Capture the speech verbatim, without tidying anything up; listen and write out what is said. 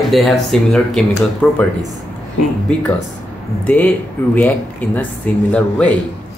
They have similar chemical properties? Because they react in a similar way.